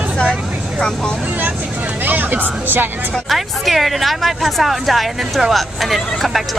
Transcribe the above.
From home. It's giant. I'm scared and I might pass out and die and then throw up and then come back to life.